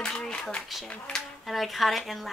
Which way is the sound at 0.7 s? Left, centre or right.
Centre.